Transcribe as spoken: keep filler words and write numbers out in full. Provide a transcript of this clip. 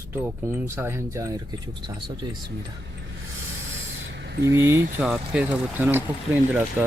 수도 공사 현장 이렇게 쭉 다 써져 있습니다. 이미 저 앞에서부터는 포크레인들 아까.